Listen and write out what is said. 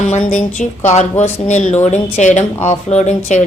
సంబంధించి కార్గోస్ ని లోడింగ్ చేయడం, ఆఫ్ లోడింగ్ చేయడం.